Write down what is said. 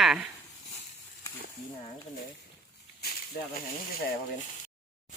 สีหนังกันเลย เดี๋ยวไปเห็นที่แส่พอเป็น